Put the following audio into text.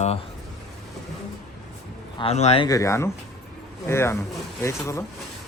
आणू आहे घरी. आणू, ए आणू, यायचं तुला?